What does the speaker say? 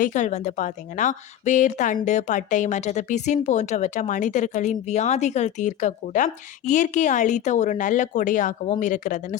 இலைகள் வந்து பார்த்தீங்கன்னா வேர், தண்டு, பட்டை மற்றது பிசின் போன்றவற்றை மனிதர்களின் வியாதிகள் தீர்க்க கூட இயற்கை அளித்த ஒரு நல்ல கொடையாகவும் இருக்கிறதுன்னு.